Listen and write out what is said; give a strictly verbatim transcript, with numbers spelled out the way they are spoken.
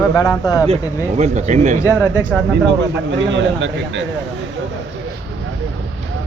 ಬೇಡ ಅಂತ ಬಿಟ್ಟಿದ್ವಿ. ವಿಜೇಂದ್ರ ಅಧ್ಯಕ್ಷ ಆದ ನಂತರ ಅವರು ಮತ್ತೆ ತಿರುಗಿ ನೋಡಿಲ್ಲ ನಮ್ಮ ಕಡೆಗೆ ಅಂತ ಹೇಳಿದ್ದಾರೆ.